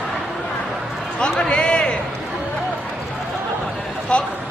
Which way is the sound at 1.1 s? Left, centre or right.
Centre.